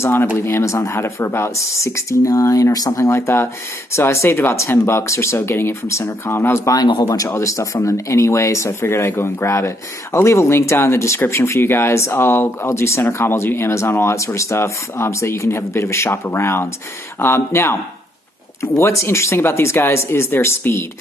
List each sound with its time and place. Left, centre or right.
0.0 s speech: left
3.1 s speech: left
7.0 s speech: left